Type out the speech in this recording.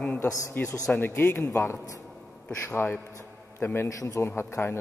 Dass Jesus seine Gegenwart beschreibt. Der Menschensohn hat keine.